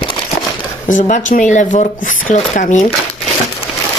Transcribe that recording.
Zobaczmy, ile worków z klockami.